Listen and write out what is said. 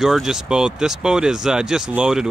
Gorgeous boat. This boat is just loaded.